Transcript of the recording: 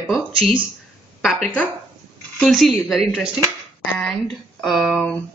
Pepper, cheese, paprika, tulsi leaves, very interesting, and